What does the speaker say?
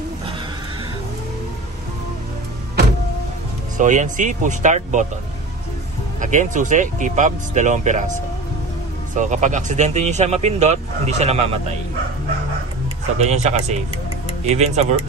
So yan si push start button. Again, susi, key fobs, dalawang piraso. So kapag aksidente niyo siya mapindot, hindi siya namamatay. So ganyan siya ka-safe. Even sa